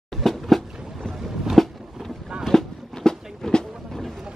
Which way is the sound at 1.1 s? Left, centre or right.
Centre.